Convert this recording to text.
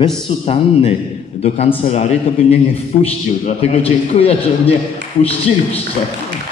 Bez sutanny do kancelarii to by mnie nie wpuścił, dlatego dziękuję, że mnie wpuściliście.